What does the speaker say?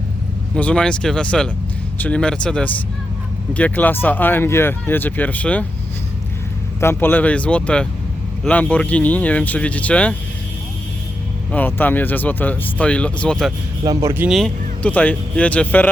Muzułmańskie wesele, czyli Mercedes G-klasa AMG jedzie pierwszy. Tam po lewej złote Lamborghini, nie wiem, czy widzicie. O, tam jedzie złote, stoi złote Lamborghini. Tutaj jedzie Ferrari.